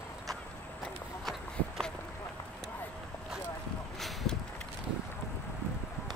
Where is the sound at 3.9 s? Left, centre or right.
Centre.